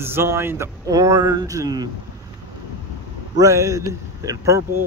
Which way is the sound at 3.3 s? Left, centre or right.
Centre.